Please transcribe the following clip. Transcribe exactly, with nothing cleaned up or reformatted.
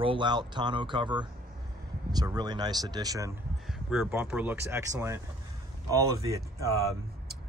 Roll out tonneau cover. It's a really nice addition. Rear bumper looks excellent. All of the um,